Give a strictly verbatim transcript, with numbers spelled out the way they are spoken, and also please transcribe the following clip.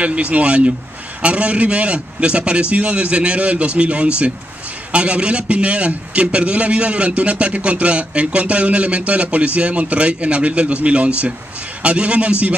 Del mismo año. A Roy Rivera, desaparecido desde enero del dos mil once. A Gabriela Pineda, quien perdió la vida durante un ataque contra, en contra de un elemento de la policía de Monterrey en abril del dos mil once. A Diego Monsiváis,